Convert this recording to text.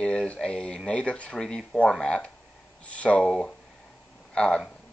Is a native 3D format, so.